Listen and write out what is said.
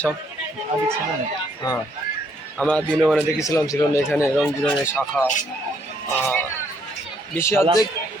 সব। আগে ছিল না। হ্যাঁ, আমরা দিনে মানে দেখেছিলাম ছিল না এখানে রং বেরঙের শাখা, বেশি অর্ধেক।